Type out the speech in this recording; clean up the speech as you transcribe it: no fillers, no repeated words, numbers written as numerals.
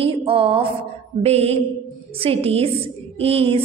Of big cities is.